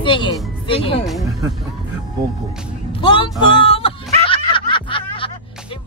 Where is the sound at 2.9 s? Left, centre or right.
Centre.